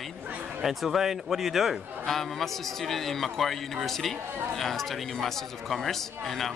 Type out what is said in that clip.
And Sylvain, what do you do? I'm a master's student in Macquarie University, studying a Master's of Commerce, and I'm